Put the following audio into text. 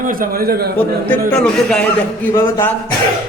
প্রত্যেকটা লোকের গায়ে দেখো কিভাবে দাগ।